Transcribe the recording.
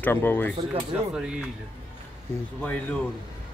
Campo voi. Zaffarile, Sumailone.